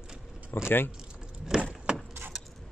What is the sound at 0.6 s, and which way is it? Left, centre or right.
Speech, left.